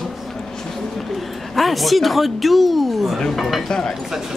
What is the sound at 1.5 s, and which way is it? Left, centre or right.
Speech, centre.